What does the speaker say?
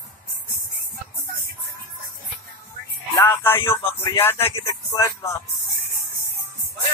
La kayo ba Koreana gid nagkuan ba?